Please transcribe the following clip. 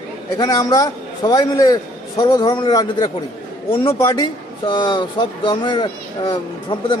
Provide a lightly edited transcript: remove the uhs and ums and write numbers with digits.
এখানে আমরা সবাই মিলে সর্বধর্মের রাজনীতিটা করি। অন্য পার্টি সব ধর্মের সম্প্রদায়।